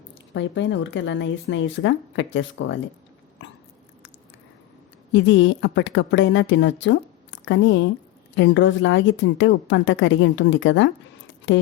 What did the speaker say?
పై పైన ఊరికే అలా నైస్ నైస్గా కట్ చేసుకోవాలి. ఇది అప్పటికప్పుడైనా తినొచ్చు, కానీ 2 రోజులు ఆగి తింటే ఉప్పు అంతా కరిగి ఉంటుంది కదా.